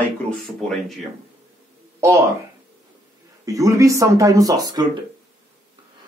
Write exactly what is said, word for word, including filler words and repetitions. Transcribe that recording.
Microsporangium. Or you will be sometimes asked.